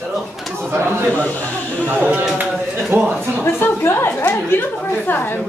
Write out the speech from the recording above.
It's so good, right? I beat it the first time.